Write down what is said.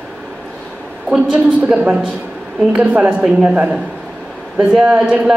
ቁጭት ውስጥ ገባች። እንቅልፍ አላስተኛት አለ። በዚያ ጨቅላ።